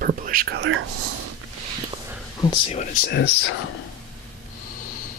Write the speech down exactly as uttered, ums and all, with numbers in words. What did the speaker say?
Purplish color. Let's see what it says.